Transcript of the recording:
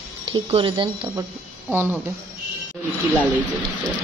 ঠিক করে দেন, তারপর অন হবে। কি লাল হয়েছে।